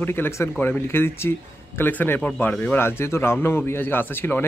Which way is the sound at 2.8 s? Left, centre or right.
Left.